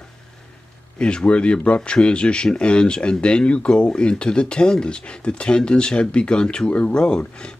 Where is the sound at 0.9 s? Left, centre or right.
Centre.